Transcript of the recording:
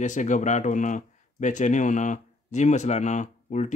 जैसे घबराहट होना, बेचैनी होना, जी मचलाना, उल्टी।